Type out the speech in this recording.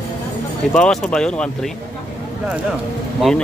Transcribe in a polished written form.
Ibawas pa ba yun? 1.3? Wala na. Yun.